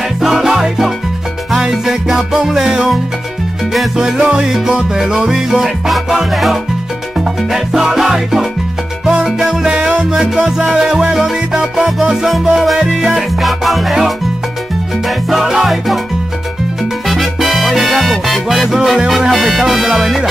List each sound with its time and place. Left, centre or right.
0.2 s music: centre
4.0 s music: centre
9.7 s music: right; by 16.0 s centre
17.1 s music: centre